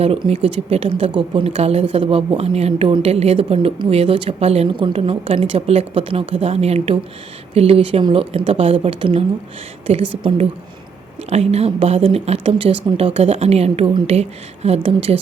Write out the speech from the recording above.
మీకు చెప్పేటంత గొప్పని కాలేదు కదా బాబు అని అంటూ ఉంటే, లేదు పండు, నువ్వేదో చెప్పాలి అనుకుంటున్నావు కానీ చెప్పలేకపోతున్నావు కదా అని అంటూ, పెళ్లి విషయంలో ఎంత బాధపడుతున్నానో తెలుసు పండు, అయినా బాధని అర్థం చేసుకుంటావు కదా అని అంటూ ఉంటే, అర్థం.